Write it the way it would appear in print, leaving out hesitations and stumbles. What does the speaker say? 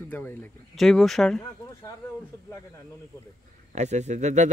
জৈব সার। আচ্ছা আচ্ছা।